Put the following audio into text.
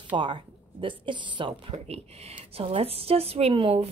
Far. This is so pretty. So let's just remove